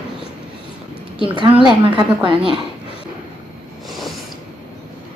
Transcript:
กินครั้งแรกนะคะทุกคนอันเนี้ย